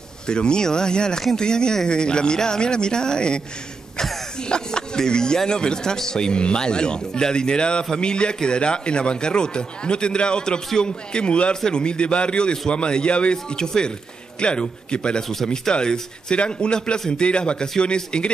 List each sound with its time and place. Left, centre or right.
0.3 s speech: left
4.5 s speech: centre
15.2 s speech: centre; by 18.3 s left